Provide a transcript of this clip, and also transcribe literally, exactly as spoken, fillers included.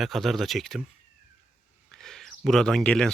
Kadar da çektim. Buradan gelen